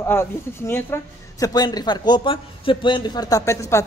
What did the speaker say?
A diestra y siniestra. Se pueden rifar copa, se pueden rifar tapetes para